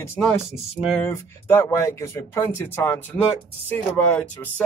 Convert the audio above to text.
It's nice and smooth. That way it gives me plenty of time to look, to see the road, to assess.